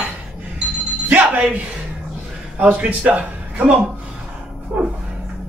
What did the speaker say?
Yeah, baby. That was good stuff. Come on.